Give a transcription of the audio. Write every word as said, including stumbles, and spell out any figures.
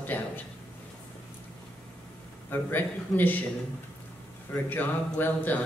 Doubt. But recognition for a job well done.